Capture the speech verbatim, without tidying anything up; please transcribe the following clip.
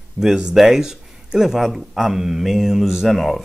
vezes dez elevado a menos dezenove.